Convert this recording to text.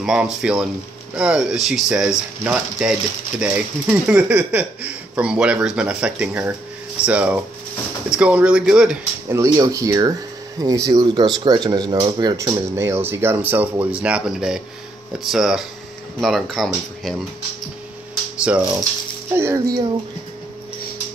Mom's feeling, she says, not dead today from whatever's been affecting her. So it's going really good. And Leo here, you see Leo's got a scratch on his nose. We got to trim his nails. He got himself while he was napping today. It's not uncommon for him. So, hi there, Leo.